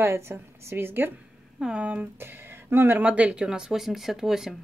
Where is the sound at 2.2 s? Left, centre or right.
Right.